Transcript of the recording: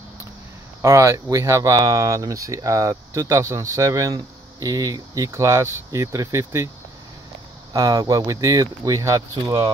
All right, we have let me see, 2007 E-Class E350. What we did, we had to